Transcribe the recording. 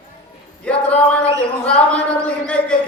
यात रामायणात आहे. मग रामायणातलं हे काही काही.